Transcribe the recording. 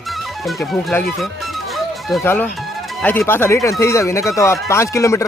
કેમ કે ભૂખ લાગી છે. તો ચાલો, અહીંથી પાછા રિટર્ન થઈ જાવી, નકર તો આ 5 કિલોમીટર.